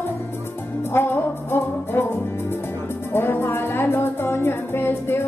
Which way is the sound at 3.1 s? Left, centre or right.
Left.